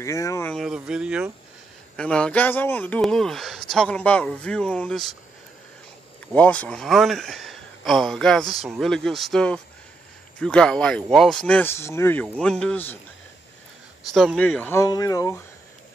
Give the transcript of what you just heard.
Again on another video. And guys, I want to do a little talking about review on this Wasp 100. Guys, this is some really good stuff. If you got like wasp nests near your windows and stuff near your home, you know,